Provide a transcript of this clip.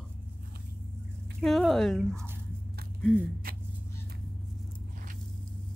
Yan.